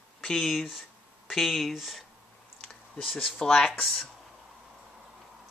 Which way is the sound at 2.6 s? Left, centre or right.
Centre.